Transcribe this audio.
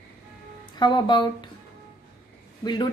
How about we'll do